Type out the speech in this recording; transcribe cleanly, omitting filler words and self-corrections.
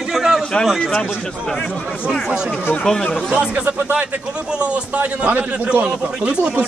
Начальник штабу частини. Підполковник Будь ласка, запитайте, коли була остання Пане навчальна тривога підполковнику, коли була